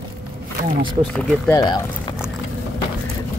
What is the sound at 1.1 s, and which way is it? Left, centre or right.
Speech, centre.